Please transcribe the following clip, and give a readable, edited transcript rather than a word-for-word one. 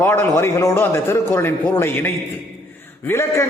பாடல் வரிகளோடு அந்த திருக்குறளின் பொருளை இணைத்து விளக்க.